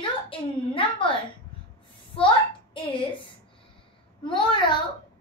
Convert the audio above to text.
In number. Fourth is moral.